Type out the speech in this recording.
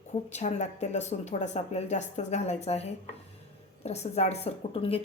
खूप छान लागते. लसूण थोडासा आपल्याला जास्तच घालायचा आहे. तर असं जाडसर कुटून घेतलं.